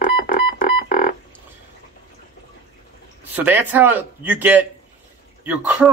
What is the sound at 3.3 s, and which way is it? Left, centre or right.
Speech, centre.